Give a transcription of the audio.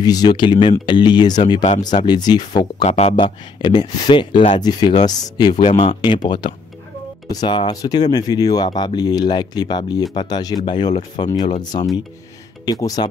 Divizyon ke li menm li ye zanmi pam, sa vle di fòk ou kapab eben fè la diferans, se vrèman enpòtan. Sa, si w te renmen videyo a, pa bliye like li, pa bliye pataje l bay yon lòt fanmi, yon lòt zanmi, e konsa.